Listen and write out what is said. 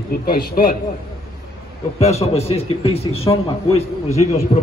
Do Toy Story, eu peço a vocês que pensem só numa coisa, inclusive aos